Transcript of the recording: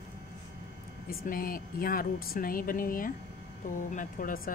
इसमें यहाँ रूट्स नहीं बनी हुई हैं तो मैं थोड़ा सा।